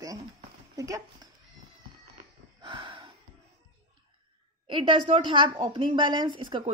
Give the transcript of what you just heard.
हैं, ठीक है। It does not have opening balance, इसका कोई